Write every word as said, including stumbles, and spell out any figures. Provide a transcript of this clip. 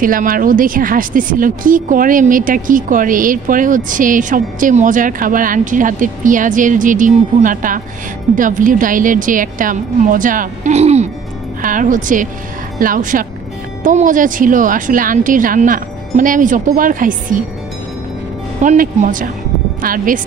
আর ও দেখে হাসতেছিল, কি করে মেয়েটা, কি করে। এরপরে হচ্ছে সবচেয়ে মজার খাবার আন্টির হাতে পেঁয়াজের যে ডিম ভুনাটা, ডাব্লিউ ডাইলের যে একটা মজা, আর হচ্ছে লাউ শাক, এত মজা ছিল আসলে আন্টির রান্না, মানে আমি যতবার খাইছি অনেক মজা। আর বেস্ট।